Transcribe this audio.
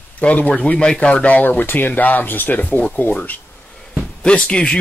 In other words, we make our dollar with 10 dimes instead of 4 quarters. This gives you